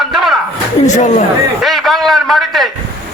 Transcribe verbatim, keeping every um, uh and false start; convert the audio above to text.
দেব না। ইনশাল্লাহ। এই বাংলার মাটিতে।